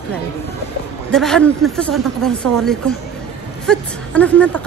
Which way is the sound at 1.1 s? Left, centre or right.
Centre.